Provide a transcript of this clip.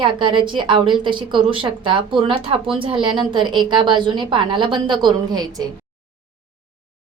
आकाराची आवडेल तशी करू शकता. पूर्ण थापून झाल्यानंतर एका बाजूने पानाला बंद करून घ्यायचे.